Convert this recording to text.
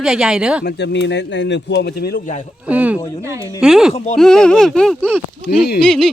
ใหญ่ๆเด้อ มันจะมีในหนึ่งพวงมันจะมีลูกใหญ่ตัวอยู่นี่นี่นี่ข้างบนเต็มเลย นี่ นี่นี่